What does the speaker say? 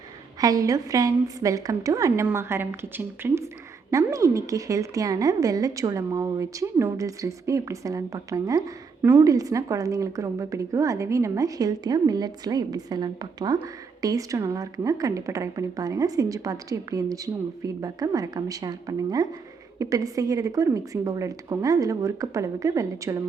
Hello friends, welcome to Annam Aharam kitchen. Friends, நம்ம இன்றைக்கி ஹெல்த்தியான வெள்ளைச்சோள மாவு வச்சு நூடுல்ஸ் ரெசிபி எப்படி செய்யலான்னு பார்க்கலாங்க. நூடுல்ஸ்னால் குழந்தைங்களுக்கு ரொம்ப பிடிக்கும். அதுவே நம்ம ஹெல்த்தியாக மில்லட்ஸில் எப்படி செய்யலான்னு பார்க்கலாம். டேஸ்ட்டும் நல்லா இருக்குங்க. கண்டிப்பாக ட்ரை பண்ணி பாருங்கள். செஞ்சு பார்த்துட்டு எப்படி இருந்துச்சுன்னு உங்கள் ஃபீட்பேக்கை மறக்காமல் ஷேர் பண்ணுங்கள். இப்போ இது செய்கிறதுக்கு ஒரு மிக்சிங் பவுல் எடுத்துக்கோங்க. அதில் ஒரு கப் அளவுக்கு வெள்ளைச்சோள.